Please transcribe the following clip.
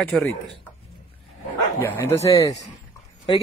Cachorritos. Ya, entonces.